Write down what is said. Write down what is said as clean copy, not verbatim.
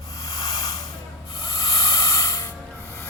(no speech)